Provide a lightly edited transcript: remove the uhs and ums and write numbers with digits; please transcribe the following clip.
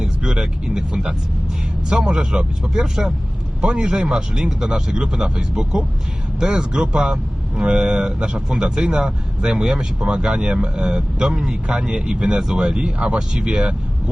Zbiórek, innych fundacji. Co możesz robić? Po pierwsze, poniżej masz link do naszej grupy na Facebooku. To jest grupa nasza fundacyjna. Zajmujemy się pomaganiem Dominikanie i Wenezueli, a właściwie